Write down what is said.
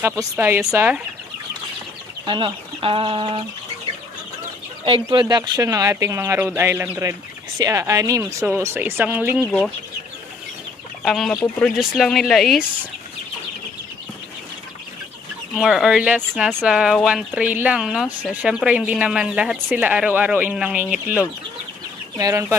Tapos tayo sa egg production ng ating mga Rhode Island Red. Kasi anim. So sa isang linggo, ang mapuproduce lang nila is more or less nasa 1 tray lang, no? So, syempre hindi naman lahat sila araw-araw ay nangingitlog. Meron pa